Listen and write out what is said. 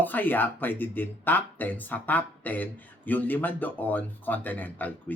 O kaya, pwede din top 10. Sa top 10, yung lima doon, Continental Queen.